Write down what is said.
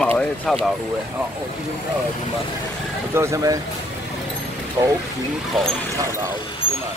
嘛有彼臭豆腐的吼，哦，这间臭豆腐嘛，叫做啥物？头品口臭豆腐，这嘛。